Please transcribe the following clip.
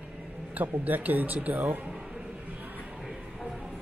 A couple decades ago.